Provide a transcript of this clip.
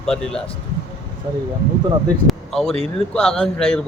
ಬರಲಿಲ್ಲ ಅಷ್ಟೆ. ಸರ್, ಈಗ ನೂತನ ಅಧ್ಯಕ್ಷ ಅವ್ರು ಏನೇನಕ್ಕೂ ಆಕಾಂಕ್ಷಿಗಳಾಗಿರ್ಬೋದು.